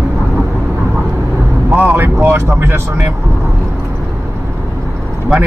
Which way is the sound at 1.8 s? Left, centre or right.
Right.